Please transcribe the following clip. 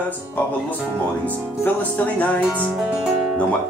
Or her lustful mornings fill the stilly nights. No more.